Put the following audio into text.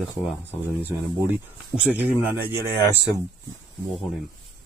Chová, samozřejmě nic mě nebolí. Už se těším na neděli, až se oholím.